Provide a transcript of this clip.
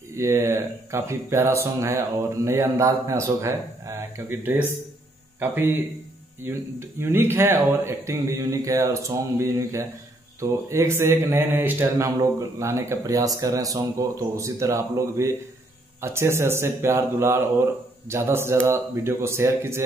ये काफ़ी प्यारा सॉन्ग है और नए अंदाज में अशोक है, क्योंकि ड्रेस काफ़ी यूनिक है और एक्टिंग भी यूनिक है और सॉन्ग भी यूनिक है। तो एक से एक नए नए स्टाइल में हम लोग लाने का प्रयास कर रहे हैं सॉन्ग को। तो उसी तरह आप लोग भी अच्छे से अच्छे प्यार दुलार और ज़्यादा से ज़्यादा वीडियो को शेयर कीजिए।